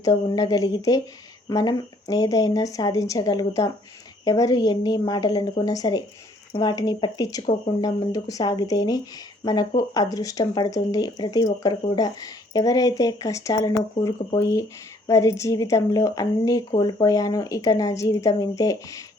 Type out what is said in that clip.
ఉండగలిగితే మనం ఏదైనా సాధించగలుగుతాం. ఎవరు ఎన్ని మాటలు అనుకున్నా సరే వాటిని పట్టించుకోకుండా ముందుకు సాగితేనే మనకు అదృష్టం పడుతుంది. ప్రతి ఒక్కరు కూడా ఎవరైతే కష్టాలను కూరుకుపోయి వారి జీవితంలో అన్నీ కోల్పోయాను, ఇక నా జీవితం ఇంతే.